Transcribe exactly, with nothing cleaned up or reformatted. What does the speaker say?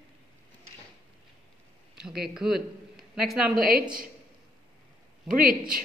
Oke, good. Next, number eight. Bridge.